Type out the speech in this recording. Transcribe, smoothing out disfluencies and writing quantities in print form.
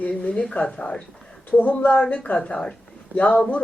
İlmini katar, tohumlarını katar, yağmur.